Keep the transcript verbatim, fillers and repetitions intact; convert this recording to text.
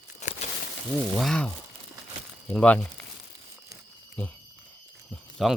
อู้ว้าว เห็นบ่นี่ นี่ นี่สอง